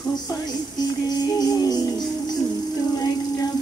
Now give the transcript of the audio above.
পাইছি রে, তুই তো একটা।